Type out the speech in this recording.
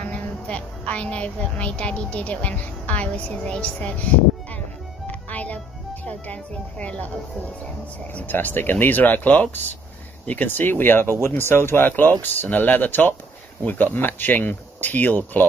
But I know that my daddy did it when I was his age, so I love clog dancing for a lot of reasons. So. Fantastic. And these are our clogs. You can see we have a wooden sole to our clogs and a leather top. And we've got matching teal clogs.